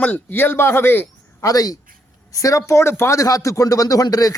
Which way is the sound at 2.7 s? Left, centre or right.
Left.